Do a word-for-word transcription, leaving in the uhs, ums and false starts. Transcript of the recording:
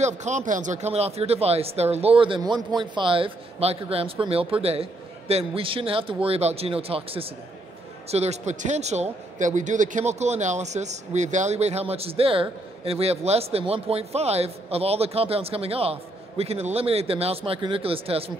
Have compounds that are coming off your device that are lower than one point five micrograms per mil per day, then we shouldn't have to worry about genotoxicity. So there's potential that we do the chemical analysis, we evaluate how much is there, and if we have less than one point five of all the compounds coming off, we can eliminate the mouse micronucleus test from